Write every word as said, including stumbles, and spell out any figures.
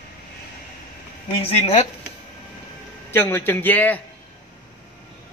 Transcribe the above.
Nguyên zin hết. Chân là chân da.